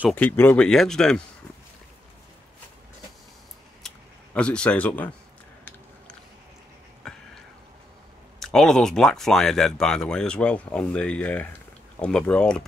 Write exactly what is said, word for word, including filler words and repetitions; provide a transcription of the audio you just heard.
So keep growing with your heads down, as it says up there. All of those black fly are dead, by the way, as well, on the uh, on the Broad.